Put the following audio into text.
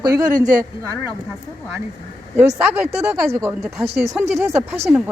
이거를 이제 이거 안 올라오면 다 쓰고 아니지. 요 싹을 뜯어가지고 이제 다시 손질해서 파시는.